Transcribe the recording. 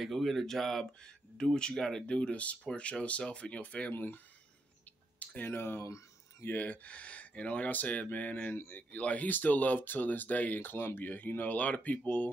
Go get a job. Do what you got to do to support yourself and your family. And yeah, and like I said, man, and like he's still loved till this day in Colombia. You know, a lot of people.